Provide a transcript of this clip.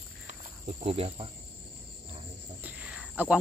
Ớt cua bé quá. Ở quảng.